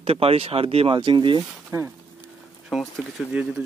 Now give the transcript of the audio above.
পারি সার দিয়ে, মালচিং দিয়ে, হ্যাঁ, সমস্ত কিছু দিয়ে যদি।